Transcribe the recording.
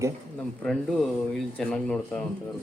ನಮ್ಮ ಫ್ರೆಂಡು ಇಲ್ಲಿ ಚೆನ್ನಾಗಿ ನೋಡ್ತಾ ಅಂತ.